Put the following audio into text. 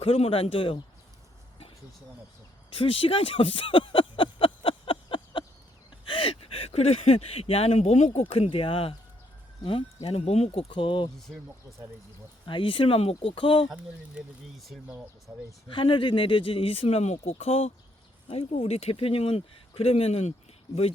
거름을 안 줘요? 줄 시간 없어. 줄 시간이 없어. 그러면 야는 뭐 먹고 큰데야? 응? 야는 뭐 먹고 커? 이슬 먹고 살아야지 뭐. 아, 이슬만 먹고 커? 하늘 내려진 이슬만 먹고 살아야지. 하늘이 내려진 이슬만 먹고 커? 아이고, 우리 대표님은 그러면은 뭐.